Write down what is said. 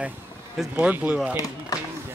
His board blew up.